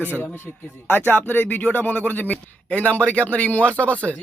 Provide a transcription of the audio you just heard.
আমি শিখতেছি। আচ্ছা, আপনার এই ভিডিওটা মনে করেন যে এই নাম্বারে কি আপনার ইমো হোয়াটসঅ্যাপ আছে?